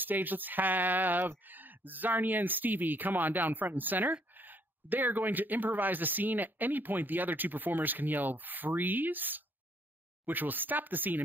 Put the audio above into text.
Stage. Let's have Zarnia and Stevie come on down front and center. They are going to improvise a scene. At any point, the other two performers can yell freeze, which will stop the scene.